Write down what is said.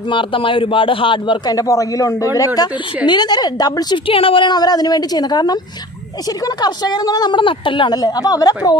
ആത്മാർത്ഥമായ ഒരുപാട് hard work അതിന്റെ പുറകിലുണ്ട്. ഇവരൊക്കെ നിരന്തരം ഡബിൾ ഷിഫ്റ്റ് ചെയ്യണ പോലെയാണ് അവർ അതിനു വേണ്ടി ചെയ്യുന്നത്. കാരണം ശരിക്കും പറഞ്ഞാൽ കർഷകരെന്ന് പറഞ്ഞാൽ നമ്മുടെ നട്ടെല്ലാണല്ലേ. അപ്പൊ അവരെ